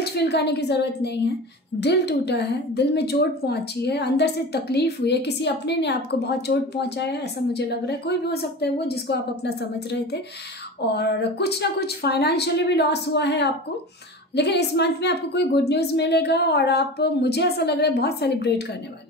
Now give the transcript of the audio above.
Feel करने की ज़रूरत नहीं है। दिल टूटा है, दिल में चोट पहुंची है, अंदर से तकलीफ हुई है, किसी अपने ने आपको बहुत चोट पहुंचाया है, ऐसा मुझे लग रहा है। कोई भी हो सकता है वो जिसको आप अपना समझ रहे थे, और कुछ ना कुछ फाइनेंशियली भी लॉस हुआ है आपको। लेकिन इस मंथ में आपको कोई गुड न्यूज़ मिलेगा और आप, मुझे ऐसा लग रहा है, बहुत सेलिब्रेट करने वाले।